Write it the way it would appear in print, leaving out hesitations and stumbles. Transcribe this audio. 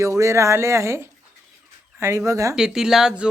एवढे राहिले आहे. आणि बघा, शेतीला जो.